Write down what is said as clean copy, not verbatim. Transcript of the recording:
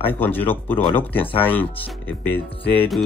iPhone 16 Pro は 6.3 インチ、ベゼル。